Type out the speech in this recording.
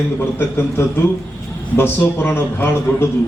ಬರ್ತಕ್ಕಂಥದ್ದು ಬಸವ ಪುರಾಣ ಬಹಳ ದೊಡ್ಡದು.